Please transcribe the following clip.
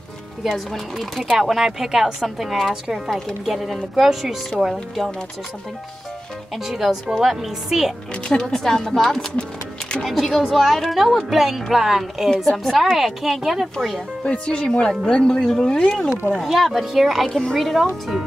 Because when I pick out something, I ask her if I can get it in the grocery store, like donuts or something. And she goes, well, let me see it. And she looks down the box and she goes, well, I don't know what blang blang is. I'm sorry, I can't get it for you. But it's usually more like blang blang blang blang. Yeah, but here I can read it all to you.